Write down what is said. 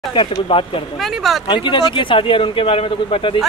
करते कुछ बात करते हैं। मैं नहीं बात कर रही, अंकिता जी की शादी और उनके बारे में तो कुछ बता दीजिए।